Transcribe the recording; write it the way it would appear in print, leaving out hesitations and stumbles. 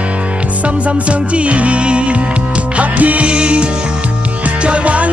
心心相知，合意再玩。